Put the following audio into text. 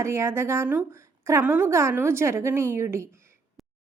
మర్యాదగాను క్రమముగాను జరుగనీయుడి.